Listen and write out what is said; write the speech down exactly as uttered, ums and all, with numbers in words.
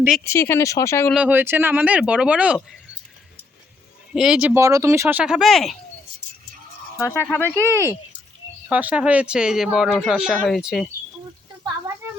দেখছি এখানে শশাগুলো হয়েছে না আমাদের বড় বড়। এই যে বড়, তুমি শশা খাবে? শশা খাবে কি? শশা হয়েছে, এই যে বড় শশা হয়েছে।